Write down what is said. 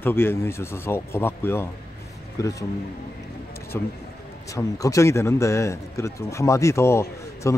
인터뷰에 응해 주셔서 고맙고요. 그래서 좀 참 걱정이 되는데 그래도 좀 한마디 더 저는.